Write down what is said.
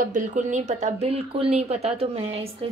बिल्कुल नहीं पता, बिल्कुल नहीं पता। तो मैं इसलिए।